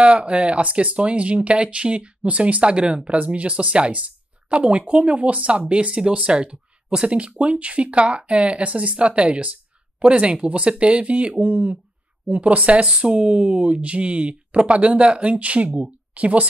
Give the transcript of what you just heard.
as questões de enquete no seu Instagram, para as mídias sociais. Tá bom, e como eu vou saber se deu certo? Você tem que quantificar essas estratégias. Por exemplo, você teve um processo de propaganda antigo que você